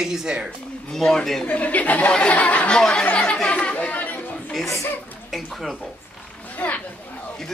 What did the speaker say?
His hair more than you think. Like, it's incredible. You